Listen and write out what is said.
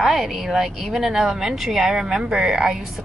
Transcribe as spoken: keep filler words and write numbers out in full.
Like, even in elementary, I remember I used to